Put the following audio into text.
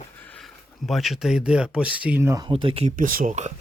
Бачите, йде постійно отакий пісок.